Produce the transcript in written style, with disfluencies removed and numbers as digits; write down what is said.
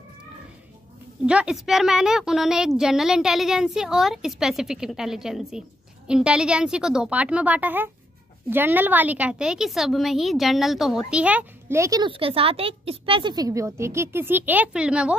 जो स्पीयरमैन है उन्होंने एक जनरल इंटेलिजेंसी और specific intelligence को दो पार्ट में बांटा है। जनरल वाली कहते हैं कि सब में ही जनरल तो होती है, लेकिन उसके साथ एक स्पेसिफिक भी होती है कि किसी एक फील्ड में वो।